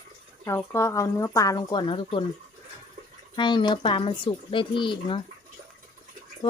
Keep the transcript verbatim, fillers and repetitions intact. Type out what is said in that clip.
เราก็เอาเนื้อปลาลงก่อนนะทุกคน ให้เนื้อปลามันสุกได้ที่เนาะ